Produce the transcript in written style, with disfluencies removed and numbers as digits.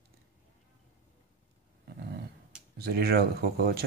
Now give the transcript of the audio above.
Заряжал их около часа.